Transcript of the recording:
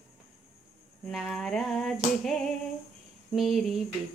नाराज है मेरी।